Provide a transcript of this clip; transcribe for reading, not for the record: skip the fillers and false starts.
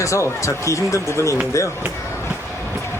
해서 잡기 힘든 부분이 있는데요.